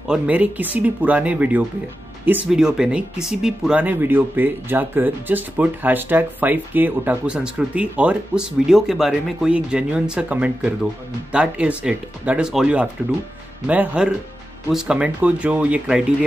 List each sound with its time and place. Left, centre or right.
0.1 s speech: centre